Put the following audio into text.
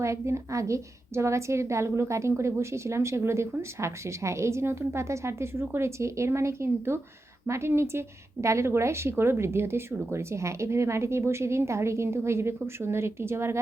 কয়েকদিন আগে জবা গাছের ডালগুলো কাটিং করে বসিয়েছিলাম, সেগুলো দেখুন সাকসেস। হ্যাঁ, এই যে নতুন পাতা ছাড়তে শুরু করেছে, এর মানে কিন্তু মাটির নিচে ডালের গোড়ায় শিকড়ও বৃদ্ধি হতে শুরু করেছে। হ্যাঁ, এভাবে মাটিতে বসিয়ে দিন, তাহলে কিন্তু হয়ে যাবে খুব সুন্দর একটি জবার গাছ।